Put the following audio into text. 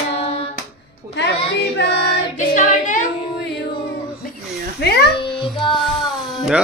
Happy birthday to you. मेरा।